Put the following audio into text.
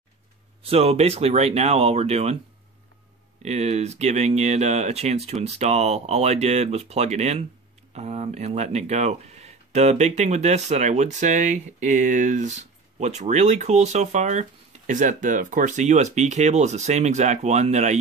So basically right now all we're doing is giving it a chance to install. All I did was plug it in and letting it go. The big thing with this that I would say is what's really cool so far is that, of course, the USB cable is the same exact one that I